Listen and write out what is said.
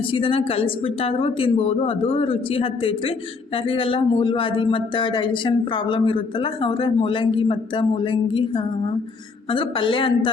ಹಸಿದನ ಕಲಿಸ್ಬಿಟ್ಟಾದರೂ ತಿನ್ಬೋದು, ಅದು ರುಚಿ ಹತ್ತೈತ್ರಿ. ಯಾರಿಗೆಲ್ಲ ಮೂಲವ್ಯಾಧಿ ಮತ್ತು ಡೈಜೆಷನ್ ಪ್ರಾಬ್ಲಮ್ ಇರುತ್ತಲ್ಲ, ಅವರೇ ಮೂಲಂಗಿ ಮತ್ತು ಮೂಲಂಗಿ ಅಂದ್ರೆ ಪಲ್ಯ ಅಂತ.